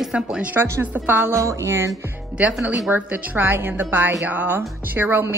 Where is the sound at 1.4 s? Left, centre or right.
Right.